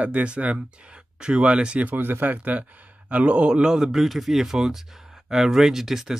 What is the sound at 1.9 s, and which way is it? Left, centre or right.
A man's voice, right.